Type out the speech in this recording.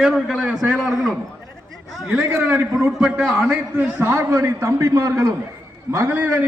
பேரூர் கழக செயலாளர்களும் இளைஞர் அணி உட்பட்ட அனைத்து சார்பு அணி தம்பிமார்களும் மகளிர் அணி.